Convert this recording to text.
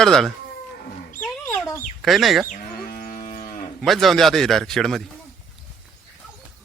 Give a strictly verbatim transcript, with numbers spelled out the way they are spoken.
झालं? काही नाही एवढं. काही नाही का? बस, जाऊन दे आता डायरेक्ट शेडमध्ये.